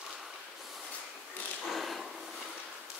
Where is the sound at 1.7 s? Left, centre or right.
Centre.